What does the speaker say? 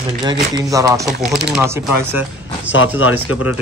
मिल जाएगी 3800, बहुत ही मुनासिब प्राइस है। 7000 इसके ऊपर।